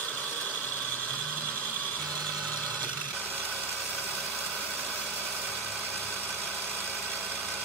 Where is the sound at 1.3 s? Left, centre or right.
Centre.